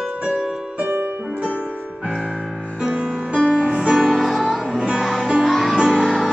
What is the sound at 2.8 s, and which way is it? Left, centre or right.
Music, centre.